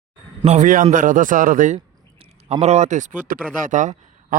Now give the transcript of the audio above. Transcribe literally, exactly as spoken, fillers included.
నవ్యాంధ్ర రథసారథి, అమరావతి స్ఫూర్తి ప్రదాత.